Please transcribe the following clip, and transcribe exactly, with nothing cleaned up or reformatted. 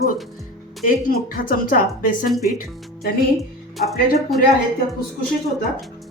आहोत एक मोठा चमचा बेसन पीठ. त्यांनी आपल्या ज्या पुऱ्या आहेत त्या खुसखुशीत होतात.